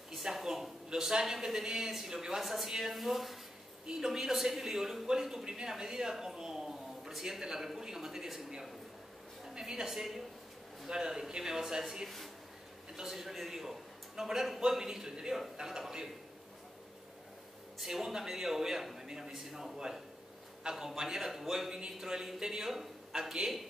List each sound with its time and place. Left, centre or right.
0.1 s a sound: centre
1.0 s speech: centre
3.8 s a man's voice: centre
17.7 s speech: centre